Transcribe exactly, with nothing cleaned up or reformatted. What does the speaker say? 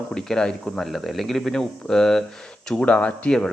കുടിക്കലായിരിക്കും നല്ലത്. അല്ലെങ്കിൽ പിന്നെ ഉപ്പ് ചൂടാറ്റിയ വെള്ളം.